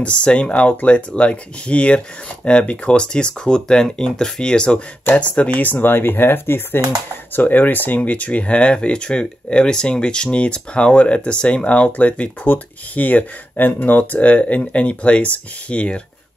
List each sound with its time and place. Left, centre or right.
0.0 s speech: left
5.6 s speech: left
7.3 s speech: left
14.1 s speech: left